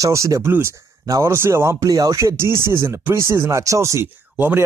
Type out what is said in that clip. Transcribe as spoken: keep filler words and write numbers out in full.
Chelsea the Blues. Na wɔn nso yɛ one player wohwɛ this season pre-season a Chelsea wɔn de.